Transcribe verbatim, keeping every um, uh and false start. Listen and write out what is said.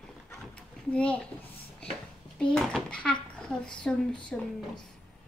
This big pack of Tsum Tsums.